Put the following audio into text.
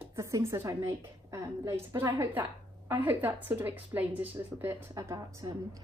the things that I make later. But I hope that sort of explains it a little bit about.